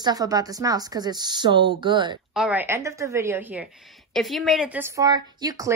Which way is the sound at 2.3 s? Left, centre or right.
Centre.